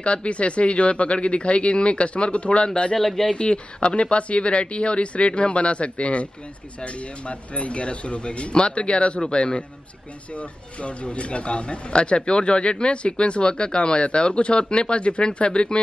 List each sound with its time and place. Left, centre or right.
0.0 s speech: left
3.0 s speech: centre
3.3 s speech: left